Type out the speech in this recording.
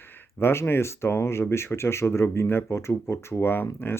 Ważne jest to, żebyś chociaż odrobinę poczuł, poczuła.